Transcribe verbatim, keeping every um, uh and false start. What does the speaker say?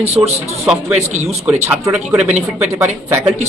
Source সফটওয়্যারসকে use করে ছাত্ররা কি করে বেনিফিট পেতে পারে, ফ্যাকাল্টি।